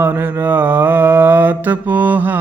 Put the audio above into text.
রাত পোহায়।